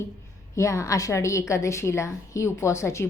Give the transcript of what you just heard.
या आषाढी एकादशीला ही उपवासाची.